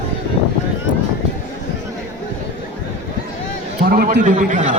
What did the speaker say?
পরবর্তী দুটি খেলা।